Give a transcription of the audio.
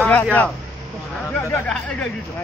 Siap.